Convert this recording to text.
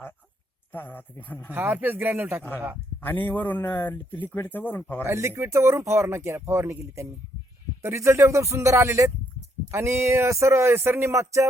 आता ते हा RPS granule टाकला. हा. आणि वरून लिक्विडचं वरून फवारणी. लिक्विडचं वरून फवारणी केली त्यांनी, तर रिझल्ट एकदम सुंदर आलेले आहेत. आणि सरनी मागच्या.